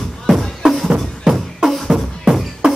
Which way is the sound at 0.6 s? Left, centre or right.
Centre.